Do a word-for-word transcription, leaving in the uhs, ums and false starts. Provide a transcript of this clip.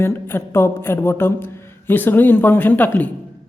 At top, at bottom, हे सगळी information टाकली.